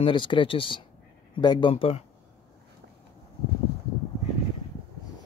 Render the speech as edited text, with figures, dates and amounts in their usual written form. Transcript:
Scratches, back bumper.